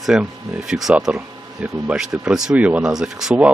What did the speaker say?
Це фіксатор, як ви бачите, працює, вона зафіксувала.